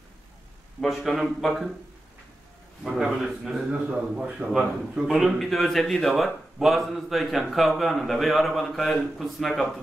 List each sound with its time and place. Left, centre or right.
0.7 s a man's voice: centre
2.8 s a man's voice: centre